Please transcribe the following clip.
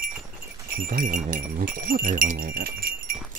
だよね。向こうだよね。